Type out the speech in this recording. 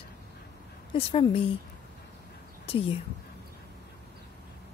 is from me to you.